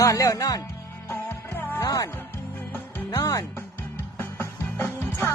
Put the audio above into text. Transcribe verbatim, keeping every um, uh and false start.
นอนเร็วนอน นอน นอน